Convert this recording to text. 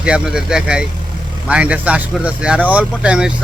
আপনাদের দেখাই মাহিন্দ্রা চাষ করতেছে, আর অল্প টাইমে।